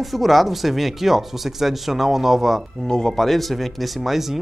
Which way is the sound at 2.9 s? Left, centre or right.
Centre.